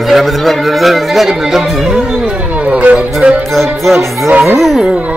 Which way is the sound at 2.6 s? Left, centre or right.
Right.